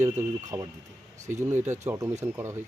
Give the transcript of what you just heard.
যাবে তো শুধু খাবার দিতে। সেই জন্য এটা হচ্ছে অটোমেশন করা হয়েছে।